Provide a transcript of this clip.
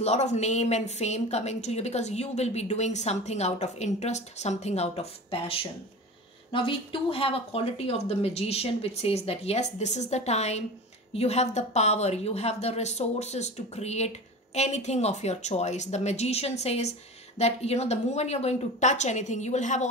A lot of name and fame coming to you because you will be doing something out of interest, something out of passion. Now, we too have a quality of the Magician, which says that yes, this is the time you have the power, you have the resources to create anything of your choice. The Magician says that, you know, the moment you're going to touch anything, you will have